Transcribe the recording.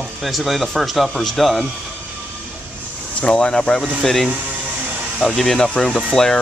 Basically, the first upper's done. It's going to line up right with the fitting. That'll give you enough room to flare.